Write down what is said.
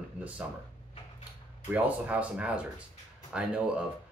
In the summer. We also have some hazards. I know of.